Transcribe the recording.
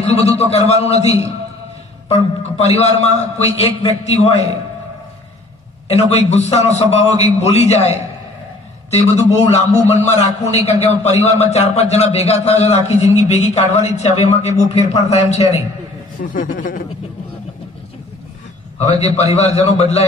એટલું બધું તો કરવાનું નથી, પણ પરિવારમાં કોઈ એક વ્યક્તિ હોય, એનો કોઈ ગુસ્સાનો સ્વભાવ હોય, કંઈક બોલી જાય, તો એ બધું બહુ લાંબુ મનમાં રાખવું નહીં, કારણ કે પરિવારમાં ચાર પાંચ જણા ભેગા થયા છે તો આખી જિંદગી ભેગી કાઢવાની જ છે. હવે એમાં કઈ બહુ ફેરફાર થાય એમ છે નહીં. હવે કે પરિવારજનો બદલાય.